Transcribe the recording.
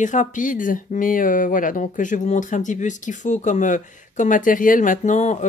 Rapide, mais voilà, donc je vais vous montrer un petit peu ce qu'il faut comme matériel maintenant.